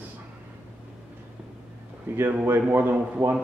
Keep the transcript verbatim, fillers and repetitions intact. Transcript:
We give away more than one.